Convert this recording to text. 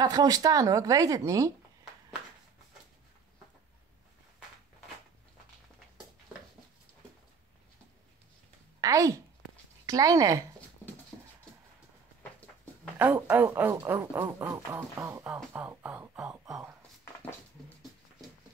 Gaat gewoon staan hoor, ik weet het niet. Ei, kleine. Oh, oh, oh, oh, oh, oh, oh, oh, oh, oh, oh, oh, oh.